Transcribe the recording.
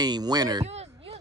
Winner.